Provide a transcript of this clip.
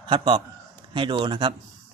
คัดปลอกให้ดูนะครับ